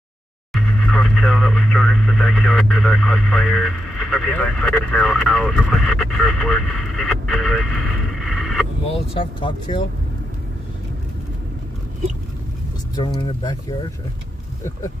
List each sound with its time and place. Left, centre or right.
0.5 s speech: centre
9.1 s speech: left
12.9 s speech: centre